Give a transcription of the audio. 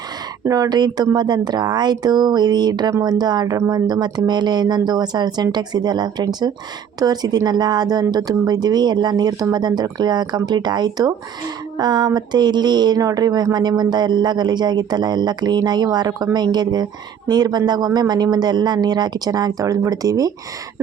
ನೋಡಿರಿ, ತುಂಬೋದಂತ್ರ ಆಯಿತು. ಈ ಡ್ರಮ್ ಒಂದು, ಆ ಡ್ರಮ್ ಒಂದು, ಮತ್ತು ಮೇಲೆ ಇನ್ನೊಂದು ಹೊಸ ಸಿಂಟೆಕ್ಸ್ ಇದೆಯಲ್ಲ ಫ್ರೆಂಡ್ಸು, ತೋರಿಸಿದ್ದೀನಲ್ಲ, ಅದೊಂದು ತುಂಬಿದ್ವಿ. ಎಲ್ಲ ನೀರು ತುಂಬೋದಂತ್ರ ಕಂಪ್ಲೀಟ್ ಆಯಿತು. ಮತ್ತು ಇಲ್ಲಿ ನೋಡಿರಿ, ಮನೆ ಮುಂದೆ ಎಲ್ಲ ಗಲೀಜಾಗಿತ್ತಲ್ಲ, ಎಲ್ಲ ಕ್ಲೀನಾಗಿ ವಾರಕ್ಕೊಮ್ಮೆ ಹಿಂಗೆ ನೀರು ಬಂದಾಗೊಮ್ಮೆ ಮನೆ ಮುಂದೆ ಎಲ್ಲ ನೀರು ಹಾಕಿ ಚೆನ್ನಾಗಿ ತೊಳೆದು ಬಿಡ್ತೀವಿ.